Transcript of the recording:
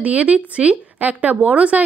দিয়ে দিচ্ছি একটা বড় সাইজ।